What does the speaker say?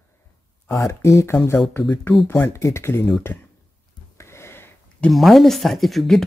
RA comes out to be 2.8 kilonewton. The minus sign, if you get